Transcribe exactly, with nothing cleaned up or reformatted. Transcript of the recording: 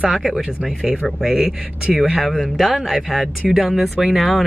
Socket, which is my favorite way to have them done. I've had two done this way now, and